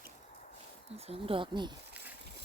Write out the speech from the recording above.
สองดอกนี่